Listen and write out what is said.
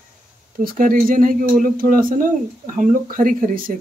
तो उसका रीज़न है कि वो लोग थोड़ा सा ना, हम लोग खरी खरी सेकते।